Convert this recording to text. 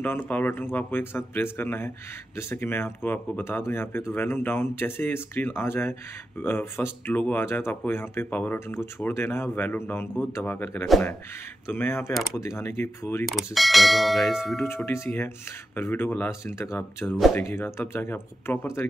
Down power button को आपको एक साथ प्रेस करना है। जैसे कि मैं आपको बता दूं यहाँ पे, तो वॉल्यूम डाउन जैसे ही स्क्रीन आ जाए, फर्स्ट लोगो आ जाए, तो आपको यहाँ पे पावर बटन को छोड़ देना है और वॉल्यूम डाउन को दबा करके रखना है। तो मैं यहाँ पे आपको दिखाने की पूरी कोशिश कर रहा हूँ गाइस। वीडियो छोटी सी है पर वीडियो को लास्ट दिन तक आप जरूर देखिएगा, तब जाके आपको प्रॉपर तरीके।